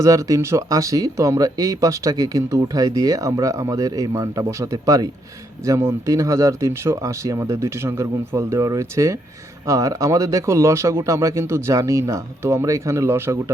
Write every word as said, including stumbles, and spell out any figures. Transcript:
হাজার তিনশো আশি। তো আমরা এই পাশটাকে কিন্তু উঠাই দিয়ে আমরা আমাদের এই মানটা বসাতে পারি। যেমন তিন হাজার তিনশো আশি আমাদের দুইটি সংখ্যার গুণফল দেওয়া রয়েছে। আর আমাদের দেখো লসাগুটা আমরা কিন্তু জানি না, তো আমরা এখানে লসাগুটা।